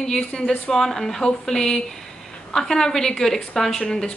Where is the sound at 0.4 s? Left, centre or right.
Centre.